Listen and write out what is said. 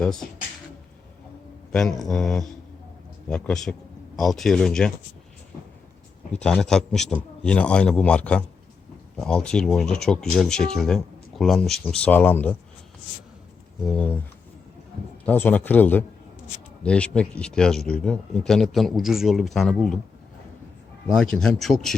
Ben yaklaşık 6 yıl önce bir tane takmıştım. Yine aynı bu marka. 6 yıl boyunca çok güzel bir şekilde kullanmıştım. Sağlamdı. Daha sonra kırıldı. Değişmek ihtiyacı duydu. İnternetten ucuz yollu bir tane buldum. Lakin hem çok